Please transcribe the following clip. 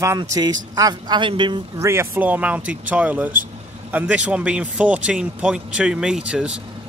Avantis, having been rear floor mounted toilets, and this one being 14.2 metres,